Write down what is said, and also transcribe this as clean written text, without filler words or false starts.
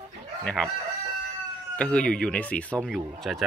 นะครับ ก็คืออยู่ในสีส้มอยู่จะ